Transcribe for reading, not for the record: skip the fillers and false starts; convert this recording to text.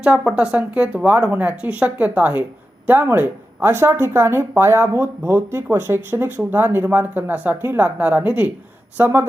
पटसंख्येत वाढ होण्याची शक्यता आहे. त्यामुळे अशा ठिकाणी पायाभूत, भौतिक व शैक्षणिक सुविधा निर्माण करण्यासाठी लागणारा निधी समग्र.